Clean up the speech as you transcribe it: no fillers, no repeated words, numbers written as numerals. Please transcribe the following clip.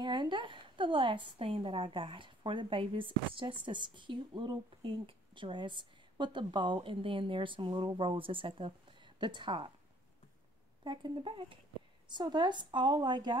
And the last thing that I got for the babies is just this cute little pink dress with the bow, and then there's some little roses at the top, back in the back. So that's all I got.